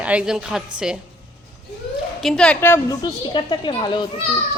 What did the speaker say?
আরেকজন খাচ্ছে, কিন্তু একটা ব্লুটুথ স্পিকার থাকলে ভালো হতো।